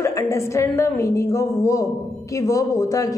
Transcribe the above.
Understand the meaning of verb, कि verb होता क्या।